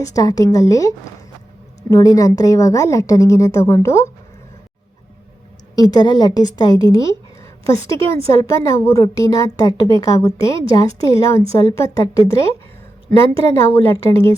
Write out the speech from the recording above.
ಸ್ಟಾರ್ಟಿಂಗಲ್ಲಿ. ನೋಡಿ, ನಂತರ ಇವಾಗ ಲಟ್ಟಣಿಗೆನ ತಗೊಂಡು ಈ ಥರ ಲಟ್ಟಿಸ್ತಾ ಇದ್ದೀನಿ. ಫಸ್ಟಿಗೆ ಒಂದು ಸ್ವಲ್ಪ ನಾವು ರೊಟ್ಟಿನ ತಟ್ಟಬೇಕಾಗುತ್ತೆ, ಜಾಸ್ತಿ ಇಲ್ಲ, ಒಂದು ಸ್ವಲ್ಪ ತಟ್ಟಿದ್ರೆ ನಂತರ ನಾವು ಲಟ್ಟಣಿಗೆ.